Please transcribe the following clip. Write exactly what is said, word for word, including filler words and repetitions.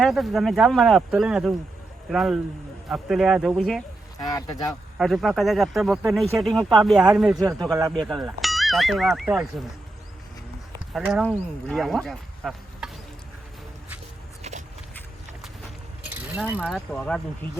તો તમે જાઓ, મારે હપ્તો લઈને હતું, પેલા હપ્તો લેવા જવું છે. હા, તો જાઓ. હજુ પણ કદાચ હપ્તો બપ્તો નહીં સેટિંગ હોય તો આ બે હાર મિલશે અડધો કલાક, બે કલાક ત્યાં તો એવા હપ્તો આવશે મને. એટલે હું લઈ આવું હો. જાઓ. હા. ના, મારા તોગા દુખી ગયા.